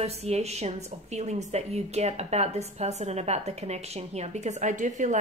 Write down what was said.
Associations or feelings that you get about this person and about the connection here, because I do feel